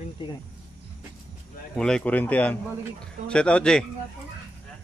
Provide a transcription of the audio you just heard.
Walay kurintian. Shout out, Jay.